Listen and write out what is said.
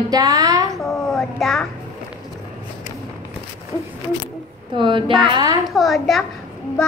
Thoda. Thoda. Thoda. Thoda.